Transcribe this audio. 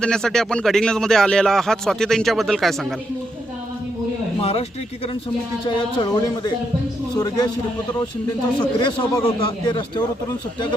देण्यासाठी आपण गडहिंग्लजमध्ये आलेला आहात. स्वातीताईंच्याबद्दल काय सांगाल? महाराष्ट्र एकीकरण समितीच्या या चळवळीमध्ये स्वर्गीय श्रीपतराव शिंदेचा सक्रिय सहभाग होता. ते रस्त्यावर उतरून सत्याग्रह.